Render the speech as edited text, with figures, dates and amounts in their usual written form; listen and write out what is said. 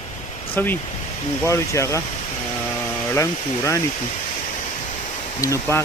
ښه وي، موږ غواړو چې هغه ړنګ کړو، وران یې کړو. نو په.